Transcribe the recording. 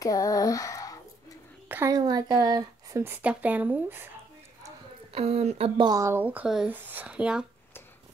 Kind of like some stuffed animals. A bottle, cause yeah.